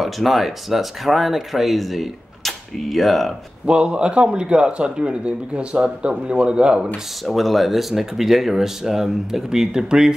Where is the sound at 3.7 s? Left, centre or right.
Right.